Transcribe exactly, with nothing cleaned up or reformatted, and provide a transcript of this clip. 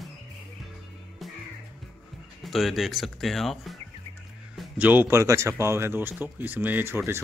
तो ये देख सकते हैं आप, जो ऊपर का छपाव है दोस्तों, इसमें ये छोटे छोटे।